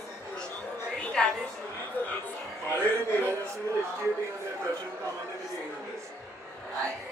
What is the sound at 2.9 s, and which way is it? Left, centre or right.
Speech, right.